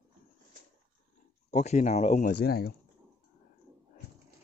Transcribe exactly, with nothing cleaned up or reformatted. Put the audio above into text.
Có khi nào là ông ở dưới này không?